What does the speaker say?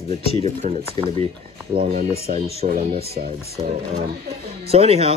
The cheetah print, it's going to be long on this side and short on this side. So anyhow.